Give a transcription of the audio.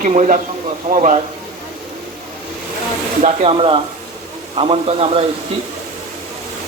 মহিলা সংঘ সমবায়, যাকে আমরা আমন্ত্রণে আমরা এসেছি।